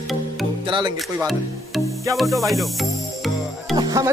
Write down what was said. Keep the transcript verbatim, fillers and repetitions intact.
तो चला लेंगे, कोई बात नहीं। क्या बोलते हो भाई लोग? तो।